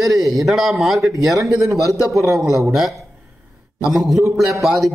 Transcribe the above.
என்னடா மார்க்கெட் இறங்குதுன்னு வருத்தப்படுறவங்கள விட நம்ம குரூப்பில் பாதி.